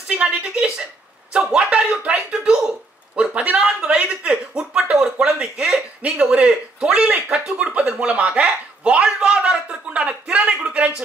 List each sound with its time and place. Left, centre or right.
0.1 s speech: centre